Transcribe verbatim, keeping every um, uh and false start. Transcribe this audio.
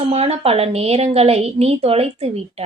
பல நேரங்களை நீ தொலைத்து விட்டாய்.